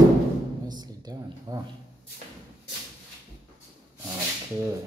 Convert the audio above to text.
Nicely done. Wow. Okay.